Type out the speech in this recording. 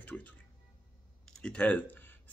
Actuator. It has